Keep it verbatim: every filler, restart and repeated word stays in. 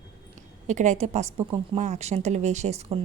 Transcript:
ఇక్కడైతే పసుపు, కుంకుమ, అక్షంతలు వేసేసుకున్నాను.